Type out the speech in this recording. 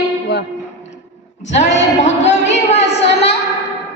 वा. जळे भगवी वासना.